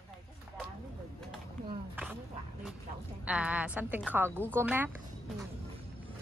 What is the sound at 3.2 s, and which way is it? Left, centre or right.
A woman's voice, centre.